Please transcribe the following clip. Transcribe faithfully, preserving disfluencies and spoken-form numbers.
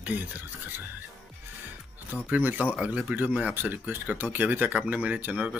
देह दर्द कर रहा है। तो फिर मिलता हूँ अगले वीडियो में। आपसे रिक्वेस्ट करता हूँ कि अभी तक आपने मेरे चैनल को।